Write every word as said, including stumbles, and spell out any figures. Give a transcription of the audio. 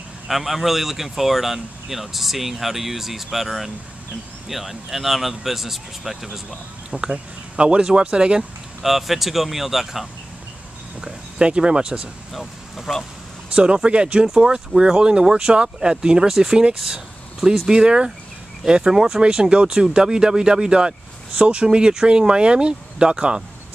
I'm, I'm really looking forward on, you know, to seeing how to use these better and, and you know, and, and on a business perspective as well. Okay. Uh, what is your website again? Uh, fit to go meal dot com. Okay. Thank you very much, Cesar. No, no problem. So don't forget, June fourth, we're holding the workshop at the University of Phoenix. Please be there. If for more information, go to w w w dot social media training miami dot com.